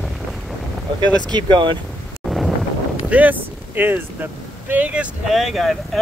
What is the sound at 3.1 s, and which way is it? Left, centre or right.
Speech, right.